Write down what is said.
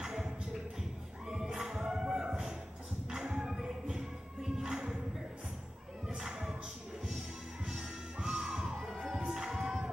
That jerk, that is hard work. Just remember, baby, when you heard it first, and that's right here.